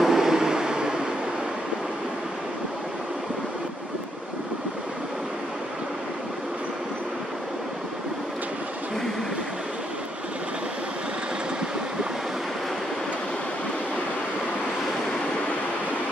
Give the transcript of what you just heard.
(no speech)